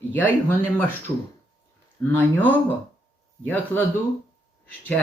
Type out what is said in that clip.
Я його не мащу. На нього я кладу ще.